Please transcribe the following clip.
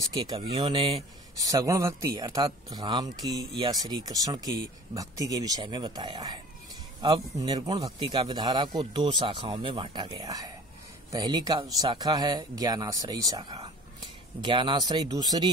इसके कवियों ने सगुण भक्ति अर्थात राम की या श्री कृष्ण की भक्ति के विषय में बताया है। अब निर्गुण भक्ति काव्यधारा को दो शाखाओं में बांटा गया है। पहली का शाखा है ज्ञानाश्रयी शाखा। ज्ञानाश्रयी दूसरी।